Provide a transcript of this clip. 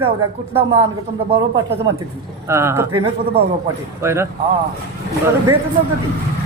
जाऊ द्या, कुठला मान तुमचा बाबुराव पाटलाचं म्हणते ती. हा, हा. फेमस होतं बाबुराव पाटील. होय ना? हा, तर भेटत नव्हतं ती.